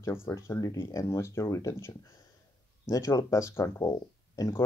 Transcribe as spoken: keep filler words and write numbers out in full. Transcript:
Fertility and moisture retention. Natural pest control. Encourage.